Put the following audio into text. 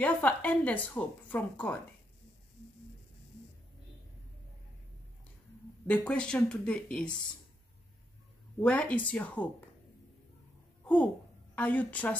We have an endless hope from God. The question today is, where is your hope? Who are you trusting?